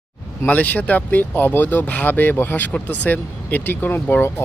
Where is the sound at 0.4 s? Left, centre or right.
Left.